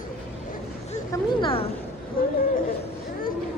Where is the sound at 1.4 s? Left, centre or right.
Centre.